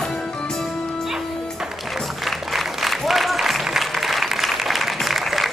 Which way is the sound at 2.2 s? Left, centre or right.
Centre.